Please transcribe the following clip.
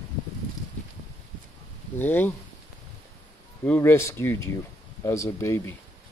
Hey? Who rescued you as a baby?